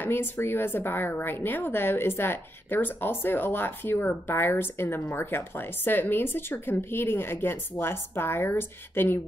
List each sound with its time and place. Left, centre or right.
0.0 s speech: left